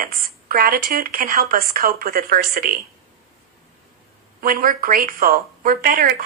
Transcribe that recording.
Gratitude can help us cope with adversity. When we're grateful, we're better